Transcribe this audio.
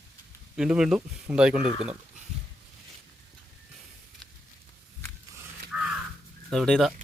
വീണ്ടും വീണ്ടും ഉണ്ടായിക്കൊണ്ടിരിക്കുന്നുണ്ട്. ഇവിടെ ഇതാ.